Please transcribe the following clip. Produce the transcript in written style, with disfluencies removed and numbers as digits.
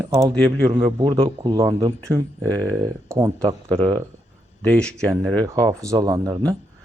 Al diyebiliyorum ve burada kullandığım tüm kontakları, değişkenleri, hafıza alanlarını.